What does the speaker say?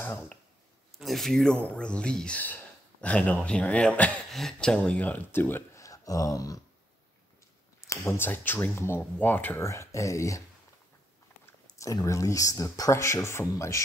Sound. If you don't release, I know, here I am telling you how to do it. Once I drink more water, A, and release the pressure from my